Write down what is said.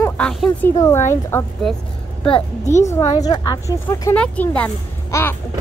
I can see the lines of this, but these lines are actually for connecting them.